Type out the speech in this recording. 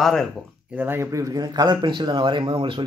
இருக்கும். இதெல்லாம் எப்படி இருக்குன்னு கலர் பென்சிலில் நான் வரையும் போது உங்களுக்கு சொல்லி.